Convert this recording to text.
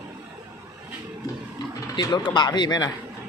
ติดรถกระบะพี่ไหมนะ